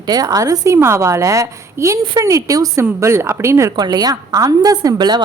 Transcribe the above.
அரிசி மாவால் infinitive simple அப்படின்னு இருக்கும் இல்லையா, அந்த சிம்பிளை.